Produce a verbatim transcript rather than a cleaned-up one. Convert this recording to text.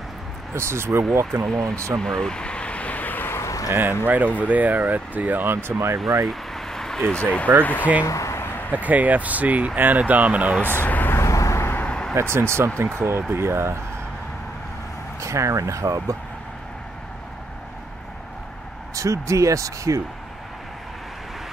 This is, we're walking along some road, and right over there at the, uh, onto my right is a Burger King, a K F C, and a Domino's. That's in something called the uh, Karen Hub. two D S Q.